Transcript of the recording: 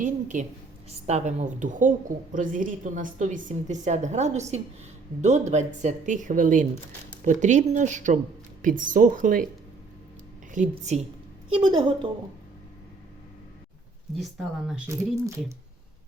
Грінки ставимо в духовку, розігріту на 180 градусів до 20 хвилин. Потрібно, щоб підсохли хлібці. І буде готово. Дістала наші грінки.